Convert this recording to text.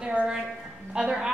There are other